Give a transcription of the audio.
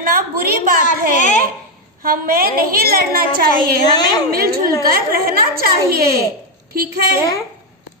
बुरी बात है, हमें नहीं लड़ना चाहिए, हमें मिलजुल कर रहना चाहिए, ठीक है।